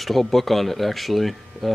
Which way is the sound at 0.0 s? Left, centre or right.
Centre.